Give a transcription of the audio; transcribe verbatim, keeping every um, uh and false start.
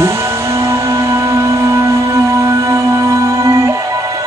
(no speech)